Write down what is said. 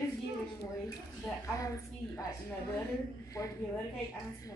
It's giving moist, but I don't see like no butter for it to be a butter cake. I don't see no.